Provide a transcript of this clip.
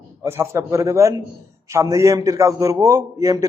Subscribe করে দেবেন। সামনে ইএমটির কাজ ধরবো, ইএমটির।